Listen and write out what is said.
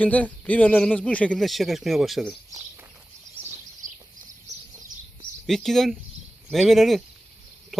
Şimdi biberlerimiz bu şekilde çiçek açmaya başladı. Bitkiden meyveleri.